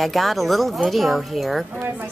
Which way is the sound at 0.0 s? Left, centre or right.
Centre.